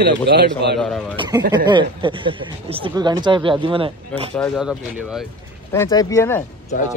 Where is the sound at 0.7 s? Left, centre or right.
Centre.